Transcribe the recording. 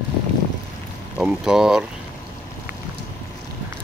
أمطار.